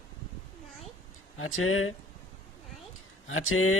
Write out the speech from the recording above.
আছে। আছে।